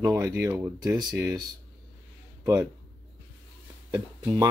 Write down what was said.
No idea what this is, but it might.